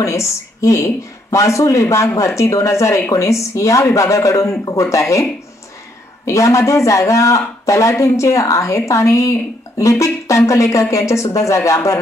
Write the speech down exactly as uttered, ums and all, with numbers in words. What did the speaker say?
एकोणीस ही महसूल विभाग भरती दोन हजार एकोणीस या विभागाकडून होत आहे. यामध्ये जागा तलाठींचे आहेत आणि लिपिक टंकलेखक यांच्या सुद्धा जागा भर.